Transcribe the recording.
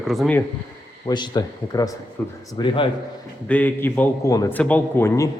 Розумію, бачите, якраз тут зберігають деякі балкони. Це балконні.